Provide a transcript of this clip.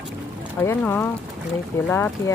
Ayan o, may tilapia.